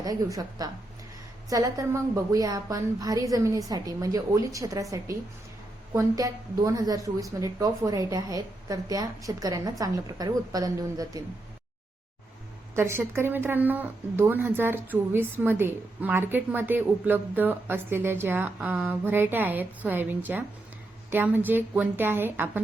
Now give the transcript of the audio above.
घेऊ शकता. चला तर मग बघूया आपण भारी जमिनीसाठी म्हणजे ओली क्षेत्रासाठी कोणत्या 2024मध्ये टॉप व्हरायटी आहेत, तर त्या शेतकऱ्यांना चांगल्या प्रकारे उत्पादन देऊन जातील. तर शेतकरी मित्रांनो, 2024मध्ये मार्केटमध्ये उपलब्ध असलेल्या ज्या व्हरायट्या आहेत सोयाबीनच्या, त्या म्हणजे कोणत्या आहे आपण.